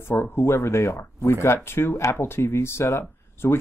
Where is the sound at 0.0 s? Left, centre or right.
Left.